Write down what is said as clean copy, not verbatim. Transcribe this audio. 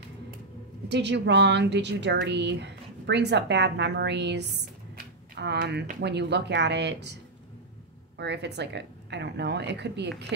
Did you wrong, did you dirty, brings up bad memories when you look at it, or if it's like a, I don't know, it could be a